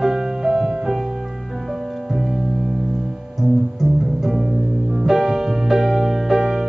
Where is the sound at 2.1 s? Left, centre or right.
Centre.